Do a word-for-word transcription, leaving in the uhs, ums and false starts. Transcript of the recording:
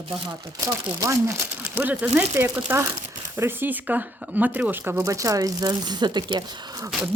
Багато пакування. Боже, це, знаєте, як ота російська матрьошка, вибачаюсь за, за таке.